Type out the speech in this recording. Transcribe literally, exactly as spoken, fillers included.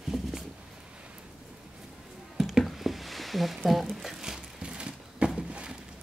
Not that.